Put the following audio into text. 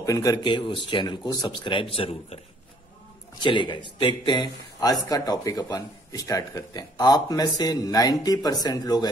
Open करके उस channel को सब्सक्राइब जरूर करें। चलिए गाइस, देखते हैं आज का टॉपिक अपन स्टार्ट करते हैं। आप में से 90% लोग।